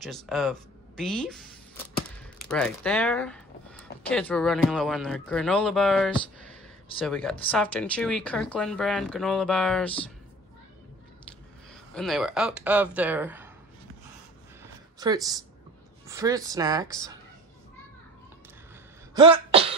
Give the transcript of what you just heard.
Of beef right there. Kids were running low on their granola bars, so we got the soft and chewy Kirkland brand granola bars, and they were out of their fruit snacks.